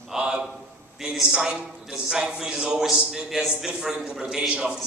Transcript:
The design freeze is always, there's different interpretation of